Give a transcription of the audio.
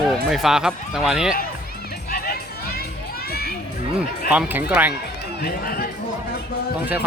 ไม่ฟาวครับจังหวะนี้ ความแข็งแกร่ง ต้องใช้